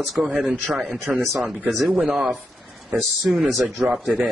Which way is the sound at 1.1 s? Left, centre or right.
Centre.